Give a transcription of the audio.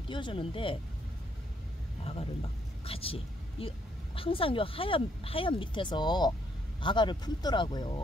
띄워주는데 아가를 막 같이 항상 요 하얀 밑에서 아가를 품더라고요.